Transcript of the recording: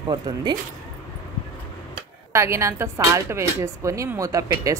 పోతుంది. తగినంత సాల్ట్ వేసేసుకొని మూత పెట్టేసి.